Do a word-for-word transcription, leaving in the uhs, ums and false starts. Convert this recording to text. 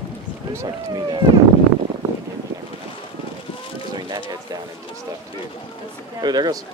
Looks like to me that one. Because I mean that heads down into the stuff too. Oh, there goes.